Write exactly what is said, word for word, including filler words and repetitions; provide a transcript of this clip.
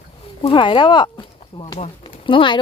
บ่หายแล้วบ่ บ่บ่ บ่หาย.